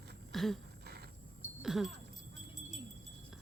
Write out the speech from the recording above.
ทำเป็นหยิ่ง